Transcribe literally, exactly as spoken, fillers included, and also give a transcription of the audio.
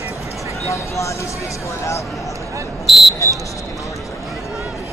Blah, blah, blah, needs to be escorted out. And the other the head coaches came over and he's like, you need to leave.